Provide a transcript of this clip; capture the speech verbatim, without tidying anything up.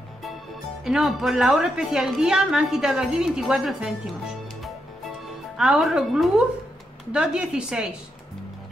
No, por la ahorro especial día me han quitado aquí veinticuatro céntimos. Ahorro Club dos dieciséis.